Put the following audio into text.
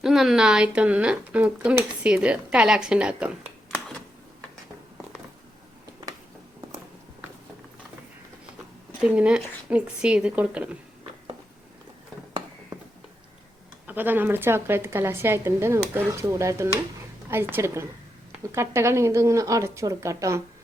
നന്നായിട്ടൊന്ന് നമുക്ക് മിക്സ് ചെയ്ത് കലാക്ഷ ഉണ്ടാക്കാം. ഇതിങ്ങനെ മിക്സ് ചെയ്ത് കൊടുക്കണം. അപ്പോൾ അതാണ് നമ്മുടെ ചോക്ലേറ്റ് കലാശ ആയിട്ടുണ്ട്. നമുക്കത് ചൂടായിട്ടൊന്ന് അരിച്ചെടുക്കണം. കട്ടകൾ ഇതിങ്ങനെ ഉടച്ചു കൊടുക്കാം കേട്ടോ.